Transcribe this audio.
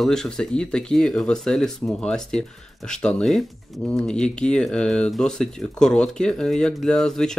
Залишився і такі веселі смугасті штани, які досить короткі, як для звичайних.